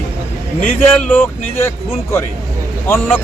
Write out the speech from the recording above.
নিজের লোক নিজে খুন করে অন্য।